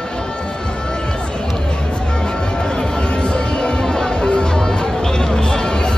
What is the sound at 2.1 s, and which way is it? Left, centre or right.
Music, left.